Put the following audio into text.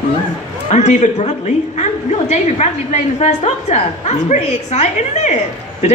And David Bradley. And you've got David Bradley playing the First Doctor. That's pretty exciting, isn't it?